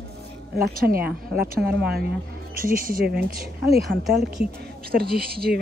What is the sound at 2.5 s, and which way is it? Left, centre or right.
Speech, right.